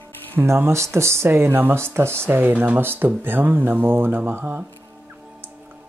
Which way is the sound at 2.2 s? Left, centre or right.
Right.